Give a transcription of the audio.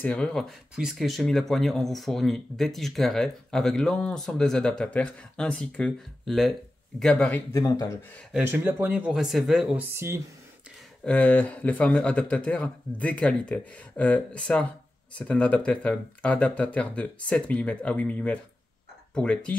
Serrure, puisque chez Mille Poignées, on vous fournit des tiges carrées avec l'ensemble des adaptateurs ainsi que les gabarits de montage. Chez Mille Poignées, vous recevez aussi les fameux adaptateurs de qualité. Ça, c'est un adaptateur de 7 mm à 8 mm pour les tiges.